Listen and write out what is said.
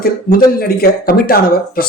முதலில் நடிக்க கமிட்டானவர்.